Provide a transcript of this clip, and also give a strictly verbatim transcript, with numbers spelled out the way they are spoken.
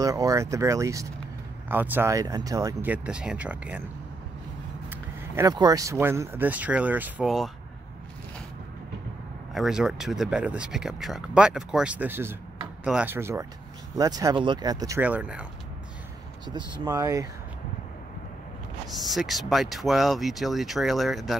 Or at the very least outside until I can get this hand truck in. And of course, when this trailer is full, I resort to the bed of this pickup truck. But of course, this is the last resort. Let's have a look at the trailer now. So this is my six by twelve utility trailer that